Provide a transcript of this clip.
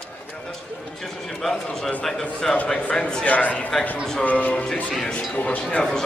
Ja też cieszę się bardzo, że tak dopisała frekwencja i tak dużo dzieci jest z Kłokocina.